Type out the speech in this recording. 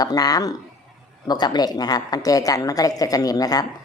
กับน้ำ บวกกับเหล็กนะครับ มันเจอกันมันก็เลยเกิดสนิมนะครับ